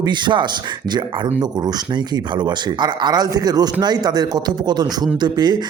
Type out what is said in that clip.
বিশ্বাস যে আরণ্যক রোশনাইকেই ভালোবাসে। আর আড়াল থেকে রোশনাই তাদের কথোপকথন শুনতে পেয়ে।